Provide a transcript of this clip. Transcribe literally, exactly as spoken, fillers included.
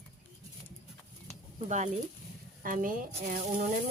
বালি আমি উনুনের।